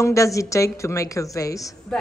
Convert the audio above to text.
How long does it take to make a vase?